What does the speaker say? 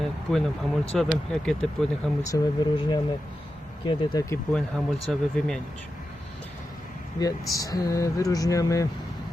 Płynom hamulcowym. Jakie te płyny hamulcowe wyróżniamy? Kiedy taki płyn hamulcowy wymienić? Więc wyróżniamy.